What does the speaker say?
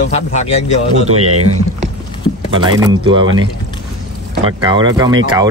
พันผักอย่างเดียว โอ้ ตัวใหญ่เลย ปลาไหลหนึ่งตัววันนี้ ปลาเก๋าแล้วก็ไม่เก๋า